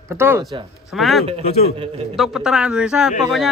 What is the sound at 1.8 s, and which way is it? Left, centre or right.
Speech, right.